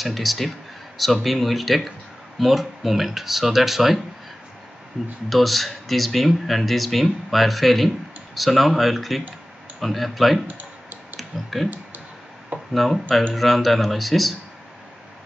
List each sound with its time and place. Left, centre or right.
0.0 s speech: centre
5.3 s speech: centre
10.4 s computer keyboard: right
11.1 s speech: centre
12.7 s speech: centre